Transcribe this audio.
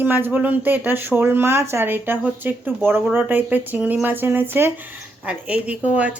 মাছ বলুন তো, এটা শোল মাছ, আর এটা হচ্ছে একটু বড় বড় টাইপের চিংড়ি মাছ এনেছে। আর এইদিকেও আছে।